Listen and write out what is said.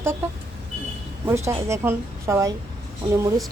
তো একটা মরিচটা দেখুন সবাই, উনি মরিচ।